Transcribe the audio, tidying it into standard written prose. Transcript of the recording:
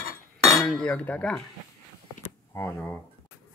저는 이제 여기다가 요.